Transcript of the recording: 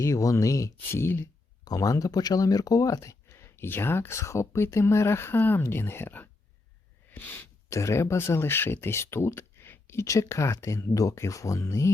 Вони ціль, команда почала міркувати, як схопити мера Хамдінгера. Треба залишитись тут і чекати, доки вони.